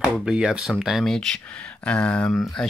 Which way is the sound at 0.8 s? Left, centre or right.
Centre.